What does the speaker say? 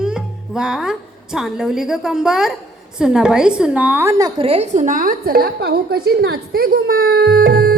वा, छान लावली ग कंबर. सुनाबाई सुना, नखरेल सुना, चला पाहू कशी नाचते गुमा.